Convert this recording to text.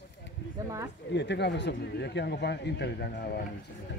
The mask? Yeah, take off something. You can't go on internet and have something.